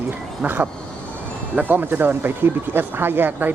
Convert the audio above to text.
นะครับ แล้วก็มันจะเดินไปที่ BTS 5 แยกได้